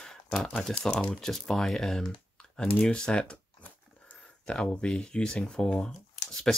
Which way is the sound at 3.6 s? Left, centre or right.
Left.